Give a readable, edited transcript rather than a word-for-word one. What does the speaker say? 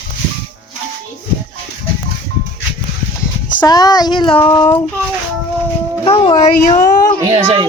Sai, hello. Hello. How are you? Ayan, Sai.